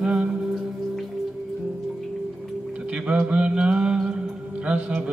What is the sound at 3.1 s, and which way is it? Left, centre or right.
Mantra, centre.